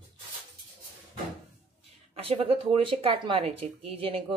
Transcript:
असे फक्त थोडेसे काट मारायचे की जेणेकरून.